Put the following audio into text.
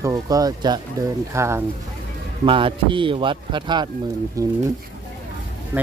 โทก็จะเดินทาง มาที่วัดพระธาตุหมื่นหิน